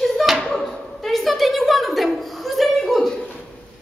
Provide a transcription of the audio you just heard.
He's not good. There is not any one of them who's any good.